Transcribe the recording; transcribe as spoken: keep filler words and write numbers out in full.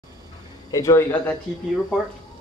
Hey Joey, you got that T P report?